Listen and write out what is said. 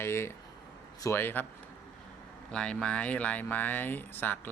สวยครับ ลายไม้ลายไม้สัก